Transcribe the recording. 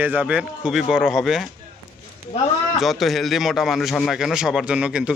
যাবেন, খুবই বড় হবে। যত হেলদি মোটা মানুষ হন না কেন সবার জন্য কিন্তু।